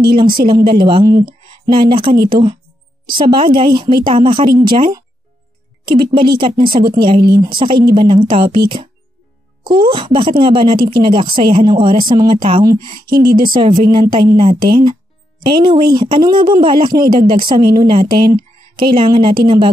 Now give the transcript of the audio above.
Lang silang dalawa ang nanaka nito. Sa bagay, may tama ka rin dyan. Kibit balikat na sagot ni Arlene saka iniba ng topic. Bakit nga ba natin pinag-aksayahan ng oras sa mga taong hindi deserving ng time natin? Anyway, ano nga bang balak niyo idagdag sa menu natin? Kailangan natin ng